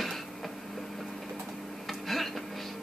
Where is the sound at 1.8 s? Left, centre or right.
Centre.